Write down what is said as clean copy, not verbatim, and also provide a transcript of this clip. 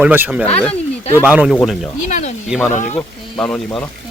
얼마씩 판매하는 거예요? 10,000원입니다. 이거 10,000원 요거는요? 2만 원이에요. 2만 원이고 네. 10,000원, 2만 원.